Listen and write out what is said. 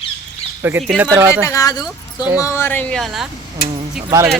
Okay, తిన్న తర్వాత కాదు, సోమవారం ఇవాళ. బాలాజీ.